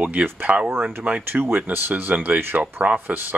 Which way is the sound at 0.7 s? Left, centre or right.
Right.